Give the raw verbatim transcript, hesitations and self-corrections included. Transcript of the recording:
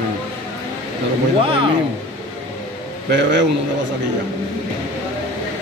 Pero wow. Ahí mismo. Ve, ve uno que va a salir ya.